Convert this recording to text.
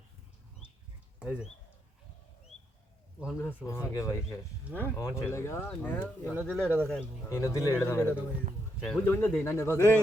এই যে। ওখান গেছে। ওহন গে ভাই শেষ। ওহন শেষ। এনে দিলে এটা দেখাইবো। এনে দিলে এটা দাম। বুঝ বুঝ দেই না।